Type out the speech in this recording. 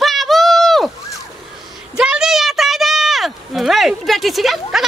बाबू जल्दी आता है ना। बेटी छी।